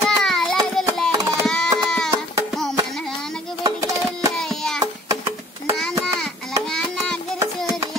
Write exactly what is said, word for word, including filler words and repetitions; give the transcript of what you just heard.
அழகில்லையா, உன் மனசு உனக்கு பிடிக்கவில்லையா? நானா அழகான.